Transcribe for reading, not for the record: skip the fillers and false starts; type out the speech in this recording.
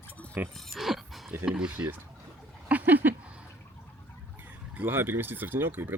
Если не будешь есть. Предлагаю переместиться в тенек и.